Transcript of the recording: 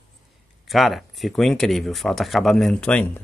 Cara, ficou incrível, falta acabamento ainda.